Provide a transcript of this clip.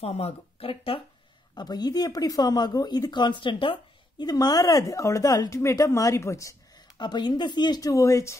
Form ஆகும். கரெக்டா? அப்போ இது எப்படி ஃபார்ம் ஆகும்? இது கான்ஸ்டன்டா, இது மாறாது, அவ்வளோதான், அல்டிமேட்டாக மாறி போச்சு. அப்போ இந்த CH2OH.